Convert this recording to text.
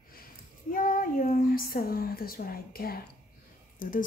Yeah, so that's what I got.